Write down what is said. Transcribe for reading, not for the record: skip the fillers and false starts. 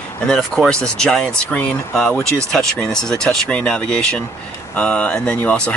And then of course this giant screen, which is touchscreen. This is a touchscreen navigation. And then you also